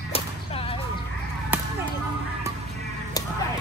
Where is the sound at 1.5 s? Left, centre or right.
Centre.